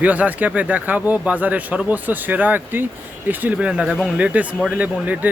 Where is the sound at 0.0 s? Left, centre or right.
Right.